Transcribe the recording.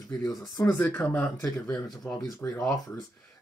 Videos as soon as they come out and take advantage of all these great offers.